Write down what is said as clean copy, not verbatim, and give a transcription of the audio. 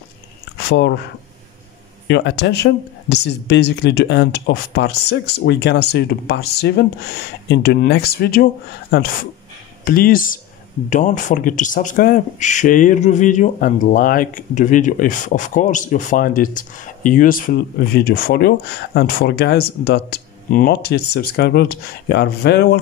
For your attention. This is basically the end of part 6. We're gonna see the part 7 in the next video, and please don't forget to subscribe, share the video and like the video if of course you find it a useful video for you. And for guys that not yet subscribed, you are very welcome.